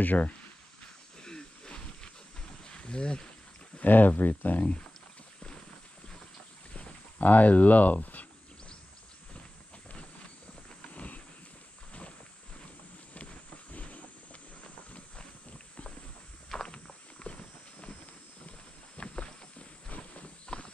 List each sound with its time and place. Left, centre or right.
0.0 s speech: left
1.2 s a sound: centre
2.6 s wild animals: left
3.8 s speech: left
6.7 s boat: left
7.2 s speech: left
10.9 s wild animals: left
13.1 s a sound: left
16.5 s walk: centre
17.2 s walk: left
18.9 s a sound: left
19.9 s walk: left
20.4 s clip-clop: left